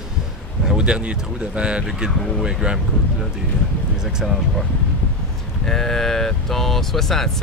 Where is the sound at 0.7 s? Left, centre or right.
Centre.